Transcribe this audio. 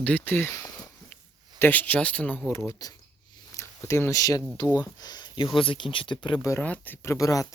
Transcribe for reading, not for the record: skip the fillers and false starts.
Ходити теж часто на город. Потрібно ще до його закінчити прибирати.